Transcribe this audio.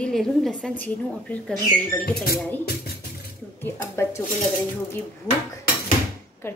ले लूँ, लहसुन छीलूँ और फिर करूँ दही बड़ी की तैयारी, क्योंकि अब बच्चों को लग रही होगी भूख।